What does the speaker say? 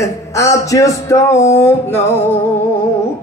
I just don't know.